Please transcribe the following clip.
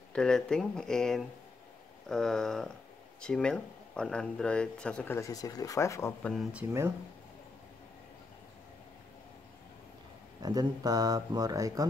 Deleting in Gmail on Android Samsung Galaxy Z Flip 5. Open Gmail and then tap more icon.